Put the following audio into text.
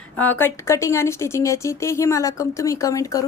Cutting आणि stitching याची, तेही मला तुम्ही कमेंट करून.